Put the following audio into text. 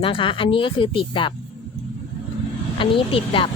นะคะ อันนี้ก็คือติดดับ อันนี้ติดดับ